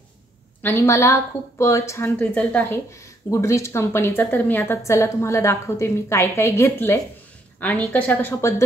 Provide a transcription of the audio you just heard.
आणि मला खूप छान रिझल्ट आहे गुडरिच कंपनीचा. तर मी आता चला तुम्हाला दाखवते मी काय काय घेतलं आहे आणि कशा कशा पद्धती.